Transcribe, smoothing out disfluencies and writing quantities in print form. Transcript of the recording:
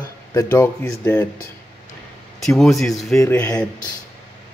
The dog is dead. Tbose is very hurt.